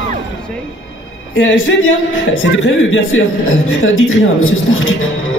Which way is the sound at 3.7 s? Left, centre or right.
Left.